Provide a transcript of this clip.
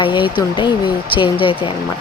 అవుతుంటే ఇవి చేంజ్ అవుతాయి అన్నమాట.